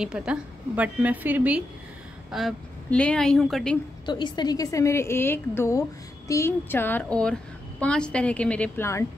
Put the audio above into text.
पता, बट मैं फिर भी ले आई हूँ कटिंग। तो इस तरीके से मेरे 1 2 3 4 और 5 तरह के मेरे प्लांट।